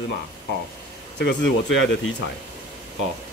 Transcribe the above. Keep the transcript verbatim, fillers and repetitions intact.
马，哦，这个是我最爱的题材，哦。